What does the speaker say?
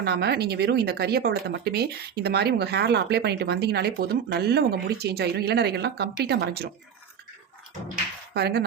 பண்ணாமல் நீங்கள் வெறும் இந்த கரியப்பவளத்தை மட்டுமே இந்த மாதிரி உங்கள் ஹேரில் அப்ளை பண்ணிட்டு வந்தீங்கனாலே போதும், நல்ல உங்கள் முடி சேஞ்ச் ஆயிரும். இளநரைகள்லாம் கம்ப்ளீட்டாக மறைஞ்சிரும். பாருங்கள்.